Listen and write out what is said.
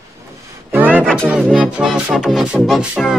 The little cartoon is mere play so I can make some big songs.